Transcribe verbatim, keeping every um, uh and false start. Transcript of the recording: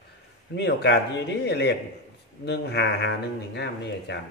มันมีโอกาสอยู่ดิเลขหนึ่งห้าห้าหนึ่งนี่งามนี่อาจารย์